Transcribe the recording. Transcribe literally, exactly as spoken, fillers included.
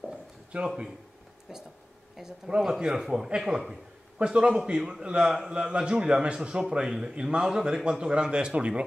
Ce l'ho qui. Questo, esattamente. Prova a tirare fuori, eccola qui. Questo robo qui, la, la, la Giulia ha messo sopra il, il mouse a vedere quanto grande è sto libro.